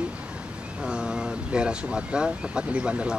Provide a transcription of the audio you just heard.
Daerah Sumatera, tepatnya di Bandar Lampung.